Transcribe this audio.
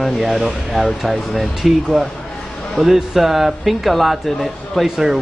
You advertise in Antigua. Well, this Finca Lata, the place they're